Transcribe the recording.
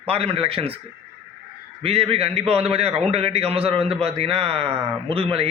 Parliament எலெக்ஷன்ஸ்க்கு. BJP கண்டிப்பாக வந்து பார்த்தீங்கன்னா ரவுண்டை கட்டி கமல் சார் வந்து பார்த்தீங்கன்னா முதுகு மேலே.